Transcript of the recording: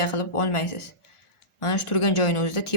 Qilib olmaysiz. Mana shu turgan joyini o'zida.